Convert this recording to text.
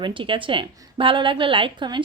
ঠিক আছে? ভালো লাগলে লাইক, কমেন্ট।